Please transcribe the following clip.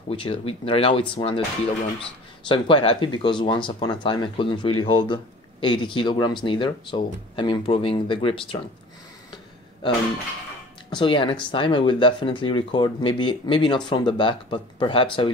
Which is right now it's 100 kilograms. So I'm quite happy because once upon a time I couldn't really hold 80 kilograms neither, so I'm improving the grip strength. So yeah, next time I will definitely record, maybe not from the back, but perhaps I will